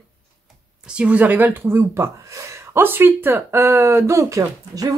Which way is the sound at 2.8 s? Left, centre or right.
Right.